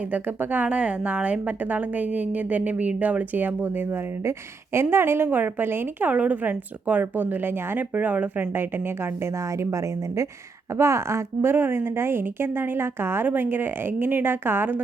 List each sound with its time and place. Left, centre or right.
0.0 s a woman's voice: right
0.7 s a woman's voice: right
3.8 s a woman's voice: right
6.1 s a woman's voice: right
7.9 s a woman's voice: right
8.5 s a woman's voice: right
9.3 s speech: right
10.7 s a woman's voice: right
11.5 s a woman's voice: right